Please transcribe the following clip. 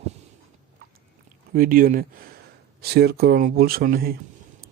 વિડીયોને શેર કરવાનું ભૂલશો નહીં.